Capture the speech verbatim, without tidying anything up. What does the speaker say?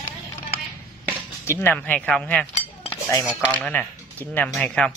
chín năm hai không ha. Đây một con nữa nè, chín năm hai không.